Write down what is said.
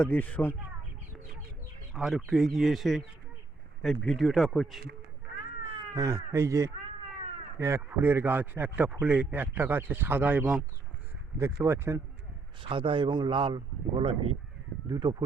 দৃশ্য। আর একটু এগিয়ে এসে এই ভিডিওটা করছি। হ্যাঁ, এই যে এক ফুলের গাছ, একটা ফুলে একটা গাছে সাদা এবং দেখতে পাচ্ছেন সাদা এবং লাল গোলাপি দুটো ফুল।